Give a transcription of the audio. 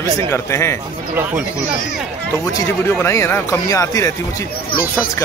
Servicing करते हैं पूरा फुल फुल काम। तो वो चीज़ें वीडियो बनाई है ना, कमियां आती रहती है, वो चीज़ लोग सर्च।